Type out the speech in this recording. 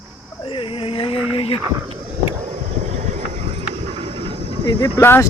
అయ్యయ్యయ్యయ్యయ్యో. ఇది.